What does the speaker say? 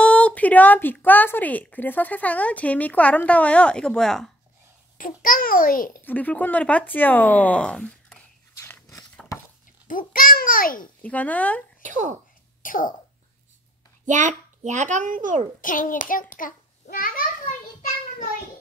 꼭 필요한 빛과 소리. 그래서 세상은 재미있고 아름다워요. 이거 뭐야? 북강오이. 우리 불꽃놀이 봤지요? 북강오이. 이거는? 초. 초. 야광불. 쟁이 조금. 야광불 이땅놀이.